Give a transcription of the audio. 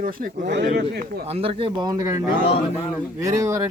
అందరికీ బాగుంది కదండి. వేరే.